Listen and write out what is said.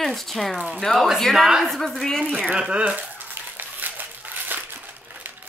Channel. No, you're not even supposed to be in here.